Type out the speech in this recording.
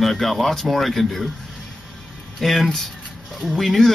I've got lots more I can do. And we knew